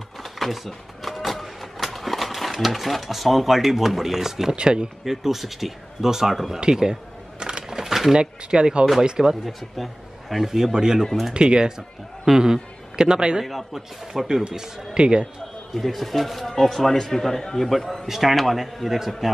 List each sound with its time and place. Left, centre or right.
0.2 s a sound: centre
4.6 s speech: right
5.0 s speech: centre
6.6 s a sound: right
7.8 s a sound: centre
8.2 s speech: right
10.3 s speech: centre
10.7 s a man's voice: right
13.5 s a man's voice: centre
15.0 s speech: right
15.7 s a man's voice: centre
18.0 s a man's voice: centre
18.3 s a man's voice: centre